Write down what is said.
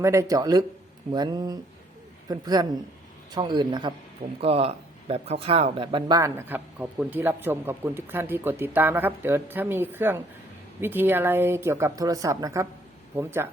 ไม่ได้เจาะลึกเหมือน เพื่อนๆช่องอื่นนะครับ ผมก็แบบคร่าวๆแบบบ้านๆนะครับ ขอบคุณที่รับชมขอบคุณทุกท่านที่กดติดตามนะครับ เดี๋ยวถ้ามีเครื่อง วิธีอะไรเกี่ยวกับโทรศัพท์นะครับ ผมจะ